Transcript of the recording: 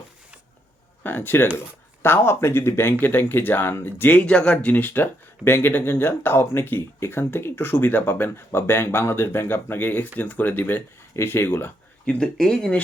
হ্যাঁ, ছিঁড়ে গেল। তাও আপনি যদি ব্যাংকে ট্যাঙ্কে যান, যেই জায়গার জিনিসটা ব্যাংকে ট্যাঙ্কে যান, তাও আপনি কি এখান থেকে একটু সুবিধা পাবেন, বা বাংলাদেশ ব্যাংক আপনাকে এক্সচেঞ্জ করে দিবে, এই সেইগুলা। কিন্তু এই জিনিস।